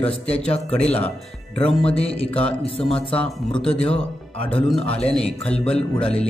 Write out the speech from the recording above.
रस्त्याच्या कडेला ड्रममध्ये एका इसमाचा मृतदेह आढळून आल्याने खलबल उडालेली.